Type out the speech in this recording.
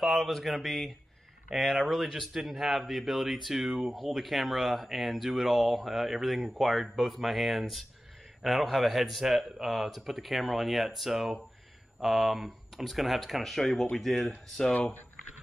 Thought it was going to be, and I really just didn't have the ability to hold the camera and do it all. Everything required both my hands, and I don't have a headset to put the camera on yet, so I'm just going to have to kind of show you what we did. So